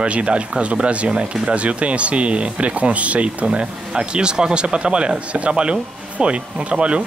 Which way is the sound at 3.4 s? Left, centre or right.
Right.